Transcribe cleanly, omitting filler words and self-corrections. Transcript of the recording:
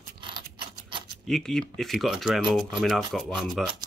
If you've got a Dremel, I mean I've got one, but